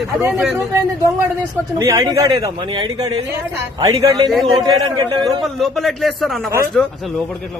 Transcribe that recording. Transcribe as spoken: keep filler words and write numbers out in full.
అదేంది ప్రూఫ్ ఏంది? దొంగడు తీసుకొచ్చి నీ ఐడి కార్డ్ ఏదమ్మా? నీ ఐడి కార్డ్ ఏది? ఐడి కార్డ్ లేదు, నువ్వు ఓటు వేయడానికి ఎట్లా? లోపల లోపల ఎట్లా వేస్తారు అన్న ఫస్ట్? అసలు లోపలికి ఎట్లా?